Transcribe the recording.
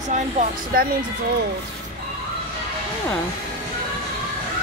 Sign box, so that means it's old. Yeah.